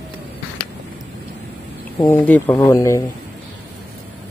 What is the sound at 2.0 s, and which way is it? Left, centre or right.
Speech, centre.